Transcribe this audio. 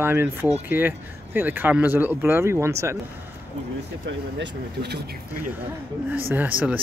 I'm in 4K. I think the camera's a little blurry. 1 second. So the